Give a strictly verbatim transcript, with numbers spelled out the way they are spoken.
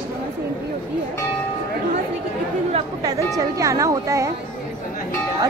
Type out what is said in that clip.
वहाँ से एंट्री होती है, वहाँ से लेके इतनी दूर आपको पैदल चल के आना होता है। और।